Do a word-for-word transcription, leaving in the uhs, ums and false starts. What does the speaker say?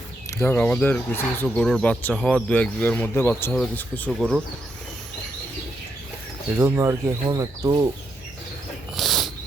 যাক, আমাদের কিছু কিছু গরুর বাচ্চা হওয়া দু একদিনের মধ্যে বাচ্চা হবে কিছু কিছু গরুর, এজন্য আর কি এখন একটু।